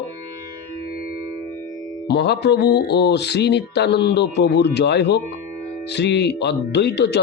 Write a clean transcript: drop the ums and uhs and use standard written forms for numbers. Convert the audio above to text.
মহাপ্রভু ও শ্রী নিত্যানন্দ প্রভুর জয় হোক। শ্রী অদ্বৈত।